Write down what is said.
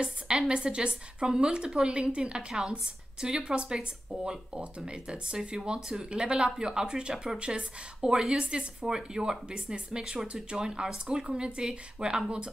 And messages from multiple LinkedIn accounts to your prospects, all automated. So if you want to level up your outreach approaches or use this for your business, make sure to join our Skool community where I'm going to